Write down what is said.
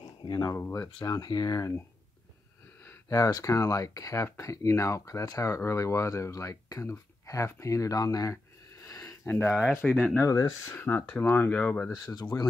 You know, the lips down here, and that was kind of like half paint, you know, 'cause that's how it really was. It was like kind of half painted on there. And I actually didn't know this not too long ago, but this is Willy.